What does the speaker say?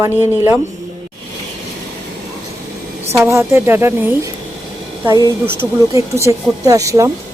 বানিয়ে নিলাম। সাবাহাতের ডাটা নেই, তাই এই দুষ্টুগুলোকে একটু চেক করতে আসলাম।